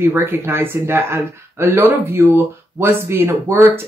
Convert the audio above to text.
Recognizing that, and a lot of you was being worked.